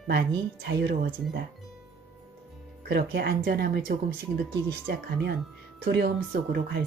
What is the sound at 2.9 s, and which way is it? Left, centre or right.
Speech, right.